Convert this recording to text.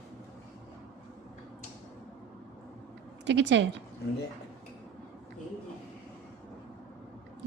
Sige, sir. Hindi. Hindi.